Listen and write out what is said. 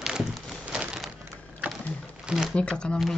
Нет, никак она мне.